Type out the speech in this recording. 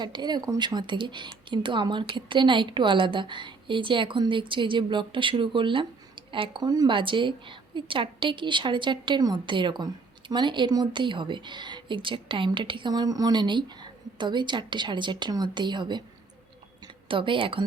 4টে এরকম সময় থেকে। কিন্তু আমার ক্ষেত্রে না একটু আলাদা। এই যে এখন দেখছো, এই যে ব্লগটা শুরু করলাম, এখন বাজে ওই 4টে কি 4:30-এর মধ্যে এরকম, মানে এর মধ্যেই হবে। এক্স্যাক্ট টাইমটা ঠিক আমার মনে নেই, তবে 4টে 4:30-এর মধ্যেই হবে। তবে এখন।